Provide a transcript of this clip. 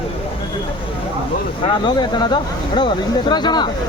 ಅಣ್ಣ, ಲೋಗ ಎತ್ತಣದು ಅಣ್ಣ, ಹಿಂದೆ. ಸುರೇಶ್ ಅಣ್ಣ.